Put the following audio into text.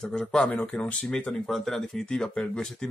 Questa cosa qua, a meno che non si mettano in quarantena definitiva per 2 settimane.